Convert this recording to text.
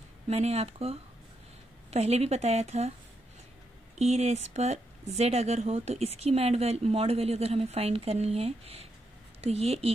मैंने आपको पहले भी बताया था, ई रेस पर z अगर हो तो इसकी मॉड वैल्यू अगर हमें फाइंड करनी है तो ये।